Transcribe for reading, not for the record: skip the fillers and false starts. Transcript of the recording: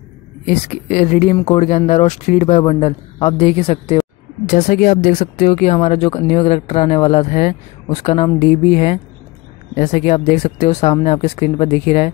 इस redeem code के अंदर और street bye bundle आप देख ही सकते हो। जैसा कि आप देख सकते हो कि हमारा जो न्यू कैरेक्टर आने वाला है उसका नाम DB है। जैसा कि आप देख सकते हो सामने आपके स्क्रीन पर दिख ही रहा है।